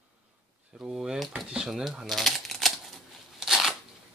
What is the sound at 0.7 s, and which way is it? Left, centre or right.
Speech, centre.